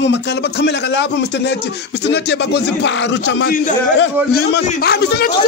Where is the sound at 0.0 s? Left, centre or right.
Left.